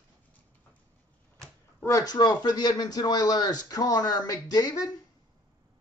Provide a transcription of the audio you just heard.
Retro for the Edmonton Oilers, Connor McDavid.